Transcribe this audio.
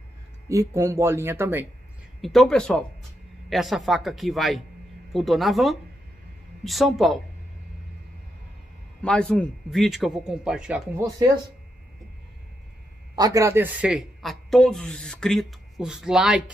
E com bolinha também. Então, pessoal, essa faca aqui vai pro Donavan de São Paulo. Mais um vídeo que eu vou compartilhar com vocês. Agradecer a todos os inscritos, os likes.